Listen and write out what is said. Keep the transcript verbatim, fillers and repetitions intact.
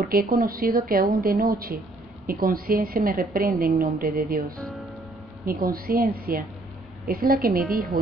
Porque he conocido que aún de noche mi conciencia me reprende en nombre de Dios. Mi conciencia es la que me dijo.